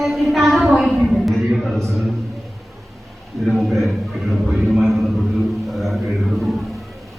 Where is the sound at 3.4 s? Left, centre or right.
Centre.